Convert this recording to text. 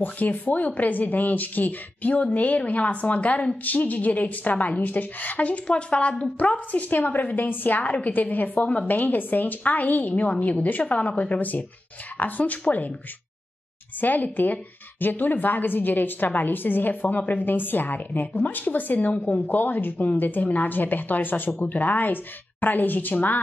Porque foi o presidente que pioneiro em relação à garantia de direitos trabalhistas. A gente pode falar do próprio sistema previdenciário, que teve reforma bem recente. Aí, meu amigo, deixa eu falar uma coisa para você. Assuntos polêmicos. CLT, Getúlio Vargas e direitos trabalhistas e reforma previdenciária, né? Por mais que você não concorde com determinados repertórios socioculturais para legitimar